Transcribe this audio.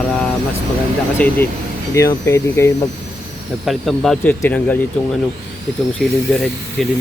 Para mas maganda kasi hindi naman pwedeng kayo nagpalit ng valve, tinanggal itong cylinder head.